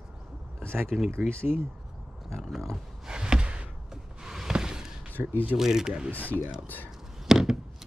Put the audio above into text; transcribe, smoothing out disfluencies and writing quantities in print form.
Is that gonna be greasy? I don't know. Is there an easier way to grab this seat out?